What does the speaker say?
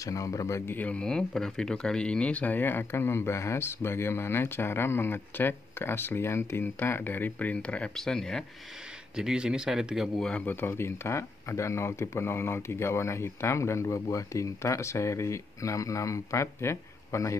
Channel Berbagi Ilmu. Pada video kali ini saya akan membahas bagaimana cara mengecek keaslian tinta dari printer Epson ya. Jadi di sini saya ada 3 buah botol tinta, ada 0 tipe 003 warna hitam dan 2 buah tinta seri 664 ya, warna hitam.